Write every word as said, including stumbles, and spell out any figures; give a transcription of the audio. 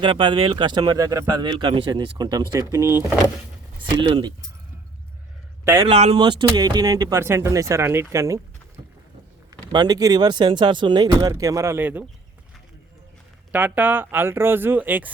దగ్గర పదివేలు, కస్టమర్ దగ్గర పదివేలు కమిషన్ తీసుకుంటాం. స్టెప్ని సిల్ ఉంది. టైర్లు almost eighty ninety percent ఉన్నాయి సార్ అన్నిటికన్నీ. బండికి రివర్స్ సెన్సార్స్ ఉన్నాయి, రివర్స్ కెమెరా లేదు. టాటా అల్ట్రోజు ఎక్స్.